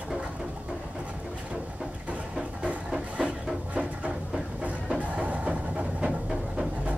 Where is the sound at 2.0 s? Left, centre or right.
Right.